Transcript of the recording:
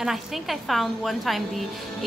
And I think I found one time the